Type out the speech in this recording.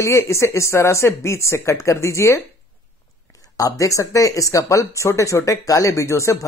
लिए इसे इस तरह से बीच से कट कर दीजिए। आप देख सकते हैं इसका पल्प छोटे छोटे काले बीजों से भरा।